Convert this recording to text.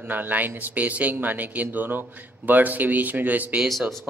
Line spacing माने कि इन दोनों वर्ड्स के बीच में जो स्पेस है उसको।